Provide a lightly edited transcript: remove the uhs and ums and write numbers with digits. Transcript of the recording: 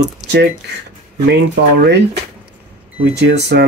Check main power rail, which is